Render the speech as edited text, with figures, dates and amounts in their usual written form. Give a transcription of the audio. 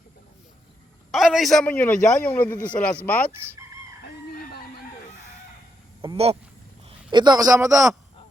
Ah, naisama nyo na dyan yung nandito sa last batch? Ayun yung iba nandun. Abo. Ito, kasama to.